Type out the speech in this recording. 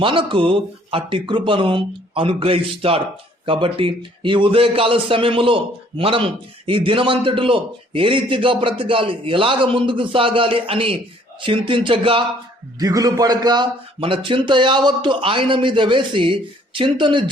మనకు అట్టి కృపను అనుగ్రహిస్తాడు. కాబట్టి ఈ ఉదయకాల సమయంలో మనము ఈ దినమంతటిలో ఏ రీతిగా బ్రతకాలి, ఎలాగ ముందుకు సాగాలి అని చింతించక, దిగులు పడక, మన చింత యావత్తు ఆయన మీద వేసి చింతను.